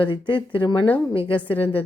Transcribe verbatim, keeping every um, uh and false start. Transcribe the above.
திருமணம் மிக சிறந்தது.